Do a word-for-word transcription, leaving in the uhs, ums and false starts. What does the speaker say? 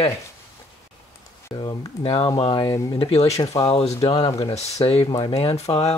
Okay, so now my manipulation file is done. I'm gonna save my man file.